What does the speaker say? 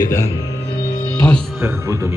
Pastdir bu dunyo.